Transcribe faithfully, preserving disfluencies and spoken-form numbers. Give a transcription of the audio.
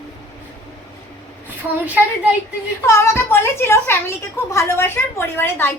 সংসারের দায়িত্ব নিতে। ও আমাকে বলেছিল ফ্যামিলিকে খুব ভালোবাসার, পরিবারের দায়িত্ব।